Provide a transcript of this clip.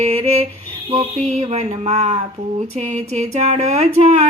રે. ગોપી વનમાં પૂછે છે જળ.